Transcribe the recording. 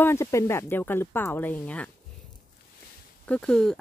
ว่ามันจะเป็นแบบเดียวกันหรือเปล่าอะไรอย่างเงี้ย ก็คือ